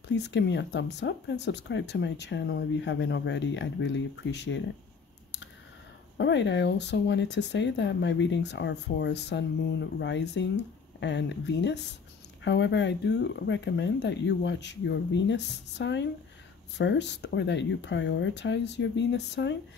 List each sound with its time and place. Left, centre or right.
0.1 s speech: left
6.1 s speech: left